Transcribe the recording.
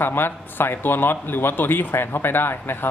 สามารถใส่ตัวน็อตหรือว่าตัวที่แขวนเข้าไปได้นะครับ